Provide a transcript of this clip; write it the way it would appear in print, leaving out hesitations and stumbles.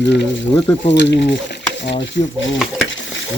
В этой половине, а отец был.